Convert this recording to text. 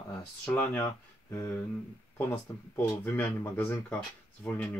strzelania. Po wymianie magazynka, zwolnieniu.